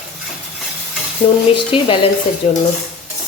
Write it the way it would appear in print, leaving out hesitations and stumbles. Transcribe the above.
নুন মিষ্টির ব্যালেন্সের জন্য।